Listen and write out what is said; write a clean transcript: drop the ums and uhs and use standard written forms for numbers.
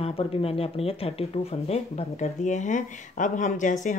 यहाँ पर भी मैंने अपने ये 32 फंदे बंद कर दिए हैं। अब हम जैसे।